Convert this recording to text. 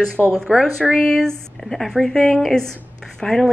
Just full with groceries and everything is finally